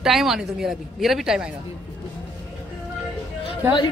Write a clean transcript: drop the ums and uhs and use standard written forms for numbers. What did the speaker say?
Time आने दो, मेरा भी टाइम आएगा। क्या?